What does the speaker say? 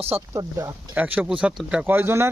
75টা। 175 টাকা। কয়জনের?